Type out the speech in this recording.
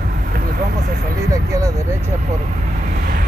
Nos vamos a salir aquí a la derecha por